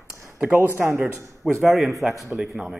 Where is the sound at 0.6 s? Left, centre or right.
Right.